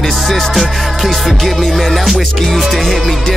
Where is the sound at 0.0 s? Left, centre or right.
Centre.